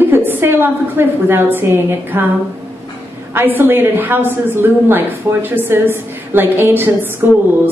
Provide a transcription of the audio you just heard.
We could sail off a cliff without seeing it come. Isolated houses loom like fortresses, like ancient schools.